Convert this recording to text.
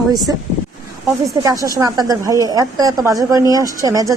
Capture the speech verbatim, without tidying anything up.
হয়েছে। অফিস থেকে আসার সময় আপনাদের ভাই এত এত বাজার করে নিয়ে আসছে, মেজাজ।